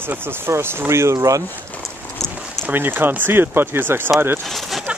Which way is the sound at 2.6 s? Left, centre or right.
Right.